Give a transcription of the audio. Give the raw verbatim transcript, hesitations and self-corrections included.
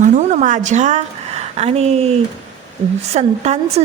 म्हणून माझ्या आणि संतांचं.